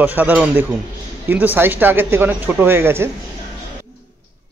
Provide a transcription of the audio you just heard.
অসাধারণ দেখুন, কিন্তু সাইজটা আগের থেকে অনেক ছোট হয়ে গেছে।